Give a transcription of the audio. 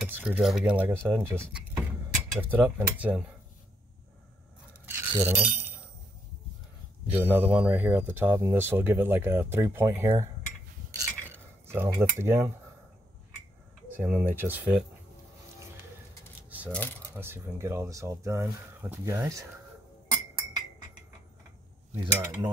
Get the screwdriver again, like I said, and just lift it up and it's in. See what I mean? Do another one right here at the top, and this will give it like a 3-point here. So lift again. See, and then they just fit. So let's see if we can get all this all done with you guys. These aren't